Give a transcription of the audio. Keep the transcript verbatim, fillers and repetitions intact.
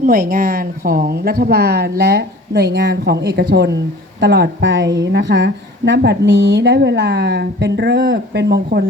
หน่วยงานของรัฐบาลและหน่วยงานของเอกชนตลอดไปนะคะณบัดนี้ได้เวลาเป็นฤกษ์เป็นมงคล